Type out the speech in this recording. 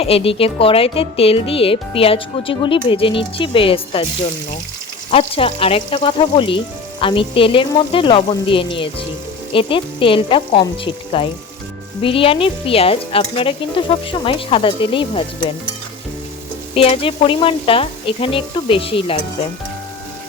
এদিকে কড়াইতে তেল দিয়ে পেঁয়াজ কুচিগুলি ভেজে নিচ্ছি বেরেস্তার জন্য। আচ্ছা, আরেকটা কথা বলি, আমি তেলের মধ্যে লবণ দিয়ে নিয়েছি, এতে তেলটা কম ছিটকায়। বিরিয়ানির পেঁয়াজ আপনারা কিন্তু সবসময় সাদা তেলেই ভাজবেন। পেঁয়াজের পরিমাণটা এখানে একটু বেশিই লাগবে।